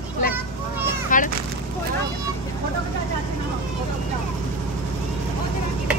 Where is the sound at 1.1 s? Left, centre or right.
Left.